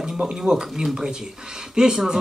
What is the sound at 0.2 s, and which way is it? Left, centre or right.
Music, centre.